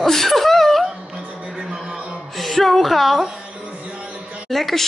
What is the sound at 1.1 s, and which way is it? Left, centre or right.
Music, centre.